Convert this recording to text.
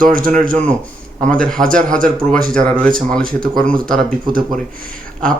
10 জনের জন্য আমাদের হাজার হাজার প্রবাসী যারা রয়েছে মালয়েশিয়াতে কর্মরত, তারা বিপদে পড়ে।